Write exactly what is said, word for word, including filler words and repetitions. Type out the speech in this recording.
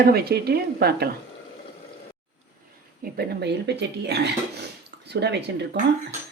வச்சுட்டு பார்க்கலாம். இப்போ நம்ம எலும்பு சட்டியை சுட வச்சுட்டுருக்கோம்.